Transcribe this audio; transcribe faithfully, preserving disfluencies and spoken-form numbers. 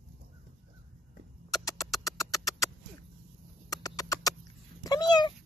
Come here.